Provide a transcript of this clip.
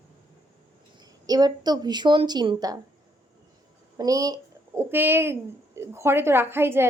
এবার তো ভীষণ চিন্তা, মানে ওকে ঘরে তো রাখাই যায়।